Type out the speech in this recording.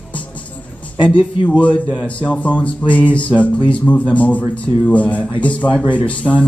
And if you would, cell phones, please, please move them over to, I guess, vibrate or stun.